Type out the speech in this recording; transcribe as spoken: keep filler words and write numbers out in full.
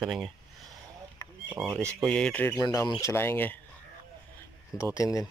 करेंगे और इसको यही ट्रीटमेंट हम चलाएंगे दो तीन दिन।